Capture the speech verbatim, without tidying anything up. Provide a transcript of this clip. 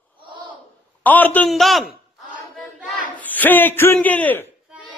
Ol. Ardından. Ardından. Feyekün gelir.